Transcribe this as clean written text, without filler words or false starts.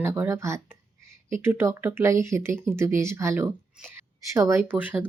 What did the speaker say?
করা ভাত। একটু টক টক লাগে খেতে, কিন্তু বেশ ভালো। সবাই প্রসাদ।